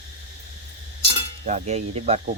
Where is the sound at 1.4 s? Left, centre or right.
Right.